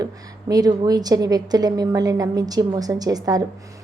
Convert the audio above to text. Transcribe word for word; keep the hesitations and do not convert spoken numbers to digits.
మీరు ఊహించని వ్యక్తులే మిమ్మల్ని నమ్మించి మోసం చేస్తారు.